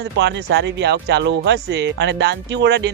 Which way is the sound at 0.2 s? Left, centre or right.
Right.